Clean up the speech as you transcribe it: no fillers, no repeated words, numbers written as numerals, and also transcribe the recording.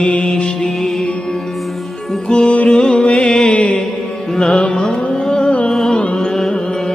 श्री गुरुवे नमः.